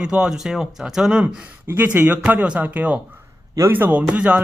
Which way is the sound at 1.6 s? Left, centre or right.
Right.